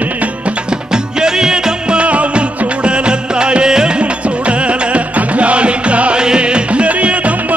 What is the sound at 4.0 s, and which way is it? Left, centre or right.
Music, right.